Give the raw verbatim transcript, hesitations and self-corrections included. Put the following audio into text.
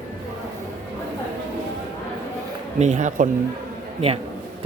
นี่ฮะคนเนี่ย